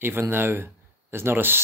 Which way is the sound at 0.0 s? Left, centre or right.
Right.